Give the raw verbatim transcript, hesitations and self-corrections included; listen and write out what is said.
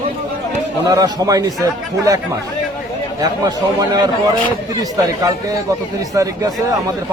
ওনারা সময় নিছে ফুল এক মাস। এক মাস সময় নেওয়ার পরে তিরিশ তারিখ, কালকে গত তিরিশ তারিখ গেছে আমাদের।